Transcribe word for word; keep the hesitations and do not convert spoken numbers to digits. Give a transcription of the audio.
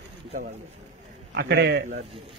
ఇంకా వాళ్ళు అక్కడే. లాడ్జి.